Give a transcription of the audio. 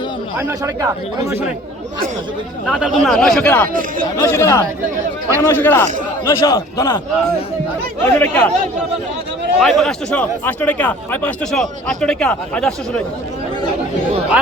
আয় 900 টাকা, 900 না তাহলে না 900 টাকা, 900 টাকা, 900 টাকা, 900 দনা 900 টাকা। আয় 800, 800 টাকা, আয় 800, 800 টাকা, আয় 800 টাকা।